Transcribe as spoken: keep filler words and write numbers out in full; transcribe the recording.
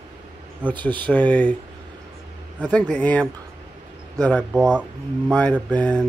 Let's just say, I think the amp that I bought might have been.